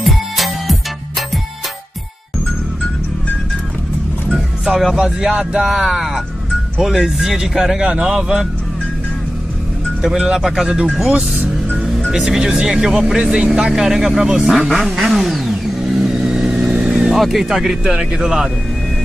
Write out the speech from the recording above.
Salve, rapaziada! Rolezinho de caranga nova. Estamos indo lá pra casa do Gus. Esse videozinho aqui eu vou apresentar a caranga pra vocês. Ó quem tá gritando aqui do lado.